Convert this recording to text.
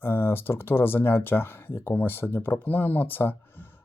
Структура заняття, яку ми сьогодні пропонуємо, це